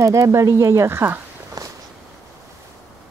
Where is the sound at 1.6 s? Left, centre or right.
Right.